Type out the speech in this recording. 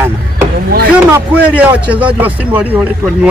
Kama kweli wachezaji wa Simba walioletwa ni